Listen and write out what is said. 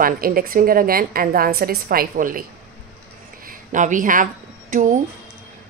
1, index finger again, and the answer is 5 only. Now we have 2,